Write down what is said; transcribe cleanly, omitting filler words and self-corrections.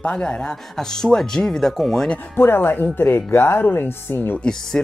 Pagará a sua dívida com Anya por ela entregar o lencinho e ser